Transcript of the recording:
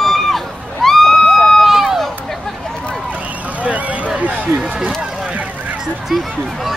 Good shoot. Good shoot.